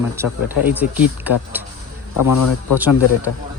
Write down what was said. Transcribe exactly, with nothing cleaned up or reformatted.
Chocolate. হ্যাঁ, এই যে কিটক্যাট, আমার অনেক পছন্দের এটা।